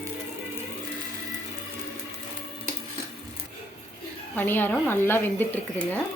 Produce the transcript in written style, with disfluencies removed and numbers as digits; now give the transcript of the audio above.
பணியாரம் நல்லா வெந்துட்டுருக்குதுங்க.